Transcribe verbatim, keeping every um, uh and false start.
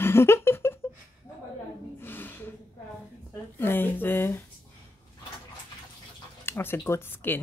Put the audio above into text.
Nice. That's a good skin.